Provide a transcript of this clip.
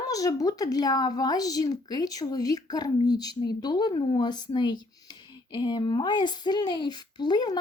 Може бути для вас, жінки, чоловік кармічний, доленосний, має сильний вплив на